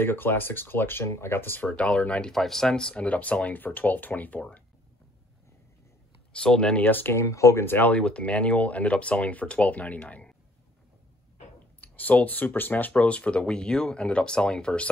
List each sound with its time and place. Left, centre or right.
0.0 s speech: left
1.0 s speech: left
1.7 s speech: left
2.3 s speech: centre
3.0 s speech: left
6.3 s speech: centre
6.8 s speech: left
7.2 s speech: left
7.8 s speech: left
11.8 s speech: left
12.9 s speech: left